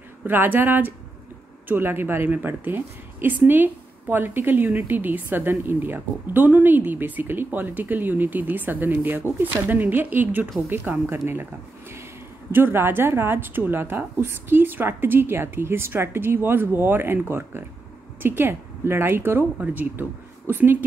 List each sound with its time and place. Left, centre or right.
0.2 s a woman's voice: right
12.4 s a woman's voice: right
19.6 s speech: right